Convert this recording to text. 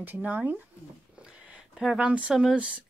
Pair of Ann Summers.